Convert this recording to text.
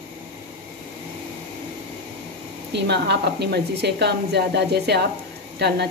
कीमा आप अपनी मर्ज़ी से कम ज़्यादा जैसे आप डालना।